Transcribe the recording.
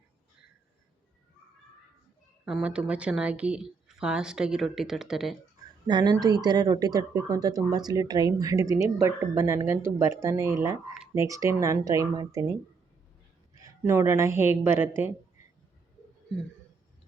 ಅಮ್ಮ ತುಂಬ ಚೆನ್ನಾಗಿ ಫಾಸ್ಟಾಗಿ ರೊಟ್ಟಿ ತಟ್ತಾರೆ. ನಾನಂತೂ ಈ ಥರ ರೊಟ್ಟಿ ತಟ್ಟಬೇಕು ಅಂತ ತುಂಬ ಸಲ ಟ್ರೈ ಮಾಡಿದ್ದೀನಿ, ಬಟ್ ನನಗಂತೂ ಬರ್ತಾನೇ ಇಲ್ಲ. ನೆಕ್ಸ್ಟ್ ಟೈಮ್ ನಾನು ಟ್ರೈ ಮಾಡ್ತೀನಿ, ನೋಡೋಣ ಹೇಗೆ ಬರುತ್ತೆ.